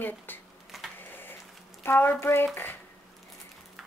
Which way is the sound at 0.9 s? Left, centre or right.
Left.